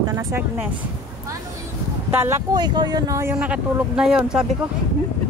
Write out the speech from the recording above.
Ito na si Agnes. Kala ko ikaw yun, oh, yung nakatulog na yun. Sabi ko,